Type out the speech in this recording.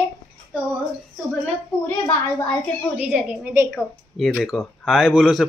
तो सुबह में पूरे बाल बाल थे पूरी जगह में, देखो। ये देखो, हाय बोलो सब।